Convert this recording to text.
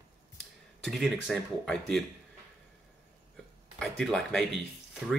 To give you an example, I did like maybe 3